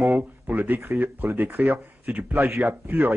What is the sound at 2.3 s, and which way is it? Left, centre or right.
Speech, right.